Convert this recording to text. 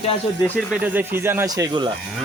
এটা আসলে দেশের পেটে যে ফ্রিজিয়ান হয় সেগুলা।